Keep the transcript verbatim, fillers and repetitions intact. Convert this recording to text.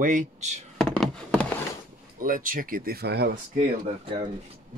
Weight. Let's check it if I have a scale that can.